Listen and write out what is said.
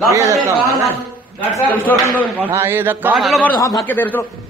ये धक्का मार रहा है। हाँ ये धक्का। चलो हाँ भाग के दे चलो।